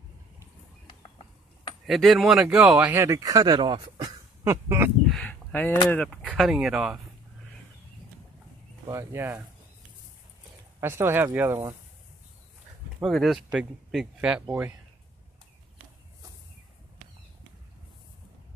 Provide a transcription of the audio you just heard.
It didn't want to go. I had to cut it off. I ended up cutting it off. But yeah. I still have the other one. Look at this big, big fat boy.